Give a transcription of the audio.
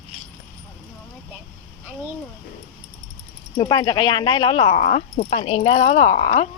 หนูไม่แต่งอันนี้หนู หนูปั่นจักรยานได้แล้วเหรอ หนูปั่นเองได้แล้วเหรอ?